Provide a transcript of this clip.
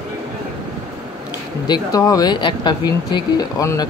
দেখতে হবে একটা পিন থেকে অন্য।